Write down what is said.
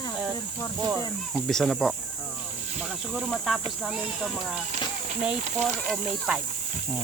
4. Umpisa na po. Baka siguro matapos namin ito mga May 4 o May 5.